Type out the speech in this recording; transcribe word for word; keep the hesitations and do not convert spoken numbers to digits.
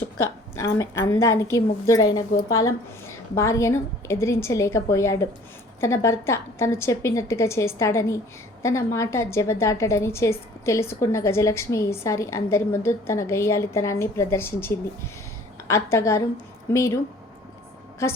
చుక్క. ఆమె అందానికి ముగ్ధుడైన గోపాలం భార్యను ఎదిరించలేకపోయాడు. తన భర్త తను చెప్పినట్టుగా చేస్తాడని, తన మాట జవదాటడని తెలుసుకున్న గజలక్ష్మి ఈసారి అందరి ముందు తన గయ్యాళితనాన్ని ప్రదర్శించింది. అత్తగారు, మీరు.